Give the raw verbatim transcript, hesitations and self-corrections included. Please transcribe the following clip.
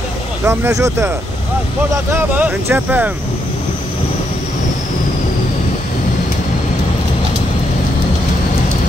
Doamne ajută! Spor la treabă! Începem!